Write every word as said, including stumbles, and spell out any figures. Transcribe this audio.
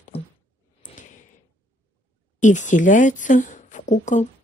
И вселяются в кукол.